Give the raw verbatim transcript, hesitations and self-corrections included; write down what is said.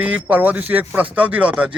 परवा दिवशी एक प्रस्ताव दिला होता.